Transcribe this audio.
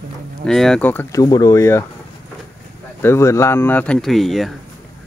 Đây có các chú bộ đội tới vườn lan Thanh Thủy.